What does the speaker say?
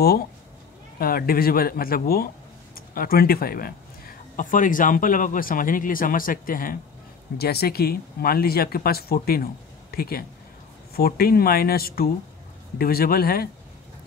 वो डिविजिबल, मतलब वो 25 है। अब फॉर एग्जांपल अब आपको समझने के लिए समझ सकते हैं, जैसे कि मान लीजिए आपके पास 14 हो, ठीक है, 14 माइनस 2 डिविजिबल है।